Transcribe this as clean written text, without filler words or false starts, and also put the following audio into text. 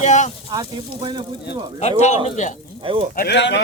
આ ટીપુભાઈને પૂછજો. 58 રૂપિયા, 58.